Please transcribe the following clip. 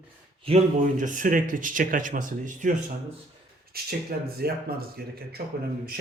Yıl boyunca sürekli çiçek açmasını istiyorsanız çiçeklerinizi yapmanız gereken çok önemli bir şey.